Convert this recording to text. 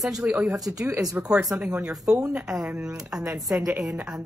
Essentially, all you have to do is record something on your phone and then send it in, and